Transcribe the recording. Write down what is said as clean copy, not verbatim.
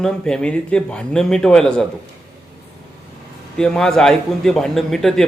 फॅमिलीतले भांडणं मिटवायला जातो. ते माझं ऐकून ते भांडणं मिटते.